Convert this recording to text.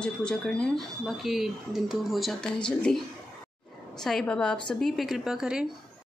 मुझे पूजा करने में, बाकी दिन तो हो जाता है जल्दी। साईं बाबा आप सभी पे कृपा करें।